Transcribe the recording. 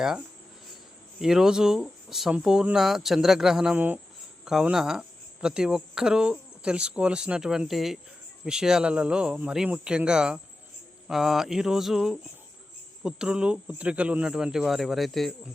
ఈరోజు సంపూర్ణ చంద్రగ్రహణము కావున ప్రతి ఒక్కరూ తెలుసుకోవాల్సినటువంటి విషయాలలో మరీ ముఖ్యంగా ఈరోజు పుత్రులు పుత్రికలు ఉన్నటువంటి వారు ఎవరైతే